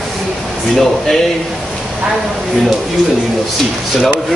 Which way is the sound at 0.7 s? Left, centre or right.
Centre.